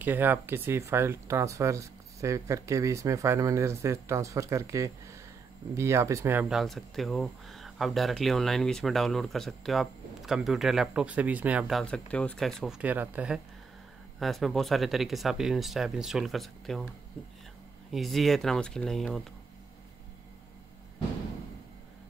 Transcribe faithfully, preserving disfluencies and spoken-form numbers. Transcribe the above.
है, आप किसी फाइल ट्रांसफ़र से करके भी इसमें फाइल मैनेजर से ट्रांसफ़र करके भी आप इसमें ऐप डाल सकते हो। आप डायरेक्टली ऑनलाइन भी इसमें डाउनलोड कर सकते हो। आप कंप्यूटर लैपटॉप से भी इसमें ऐप डाल सकते हो। उसका एक सॉफ्टवेयर आता है। इसमें बहुत सारे तरीके से आप ऐप इंस्टॉल कर सकते हो। इजी है, इतना मुश्किल नहीं है वो तो।